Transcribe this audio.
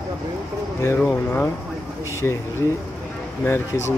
Verona şehri merkezinde.